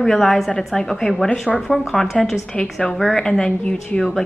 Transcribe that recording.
Realize that it's like, okay, what if short form content just takes over and then YouTube,